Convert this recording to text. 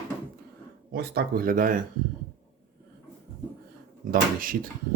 Ось так виглядає даний щит.